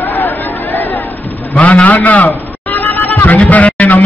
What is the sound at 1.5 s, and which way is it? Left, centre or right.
Music, left.